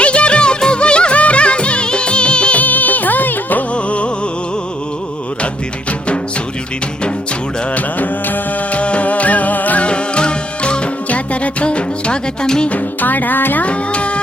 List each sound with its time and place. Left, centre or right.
0.0 s music: left
2.6 s music: left
3.7 s music: left
7.7 s music: left
8.8 s music: left
9.8 s music: left
11.1 s music: left; by 12.6 s centre
12.6 s music: left
13.7 s music: left